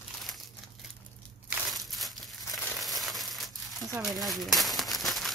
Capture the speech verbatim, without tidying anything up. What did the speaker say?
Vamos a ver la guía.